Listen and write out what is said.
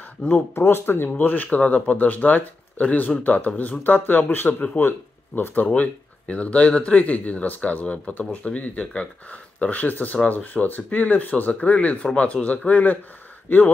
Но просто немножечко надо подождать результатов. Результаты обычно приходят на второй, иногда и на третий день рассказываем, потому что видите, как рашисты сразу все оцепили, все закрыли, информацию закрыли. И